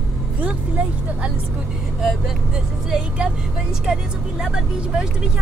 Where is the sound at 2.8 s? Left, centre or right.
Centre.